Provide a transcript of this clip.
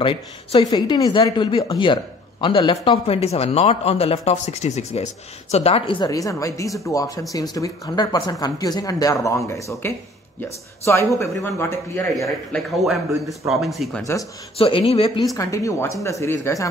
Right? So if 18 is there, it will be here on the left of 27, not on the left of 66, guys. So that is the reason why these two options seems to be 100% confusing and they are wrong, guys. Okay. Yes. So I hope everyone got a clear idea, right? Like how I am doing this probing sequences. So anyway, please continue watching the series, guys.